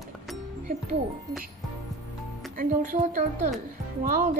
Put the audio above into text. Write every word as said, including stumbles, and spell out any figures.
Hippo, and also a turtle. Wow.